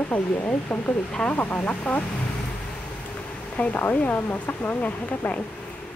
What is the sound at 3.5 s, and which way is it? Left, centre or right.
Speech, left.